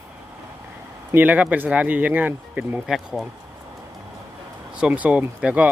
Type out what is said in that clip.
นี่แหละครับเป็นสถานที่เฮ็ดงานเป็นหมองแพ็คของ โซมๆแต่ก็